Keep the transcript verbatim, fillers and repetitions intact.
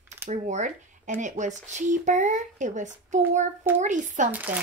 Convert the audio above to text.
Reward, and it was cheaper. It was four forty something.